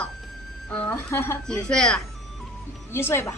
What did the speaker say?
嗯，几岁了？ 1岁吧。